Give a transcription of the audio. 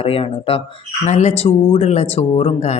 കറിയാണ് കേട്ടോ. നല്ല ചൂടുള്ള ചോറും കറിയും.